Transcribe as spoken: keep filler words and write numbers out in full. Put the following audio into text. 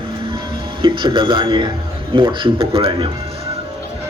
I przekazanie młodszym pokoleniom.